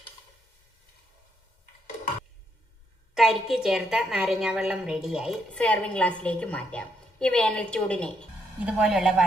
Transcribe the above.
കരിക്ക് ചേർത്ത നാരങ്ങാവെള്ളം റെഡിയായി. സെർവിങ് ഗ്ലാസ്സിലേക്ക് മാറ്റാം. ഈ വേനൽ ചൂടിനെ ഇതുപോലെയുള്ള